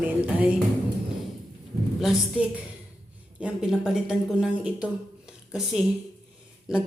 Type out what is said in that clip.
Ay plastic. Yan, pinapalitan ko ng ito. Kasi,